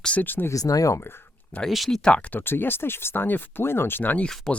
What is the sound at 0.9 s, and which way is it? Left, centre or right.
Speech, left.